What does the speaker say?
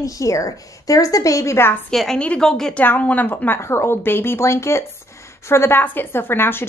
Here, there's the baby basket. I need to go get down one of her old baby blankets for the basket. So for now, she